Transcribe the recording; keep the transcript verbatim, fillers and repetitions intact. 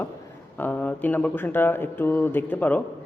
তিন নম্বর কোশ্চেনটা একটু দেখতে পারো।